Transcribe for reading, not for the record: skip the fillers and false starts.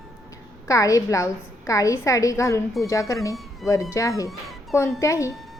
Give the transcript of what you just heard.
काळे blouse, काळी साडी घालून पूजा करणे वर्ज्य आहे. कोणत्याही.